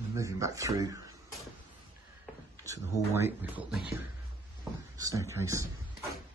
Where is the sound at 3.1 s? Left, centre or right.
Centre.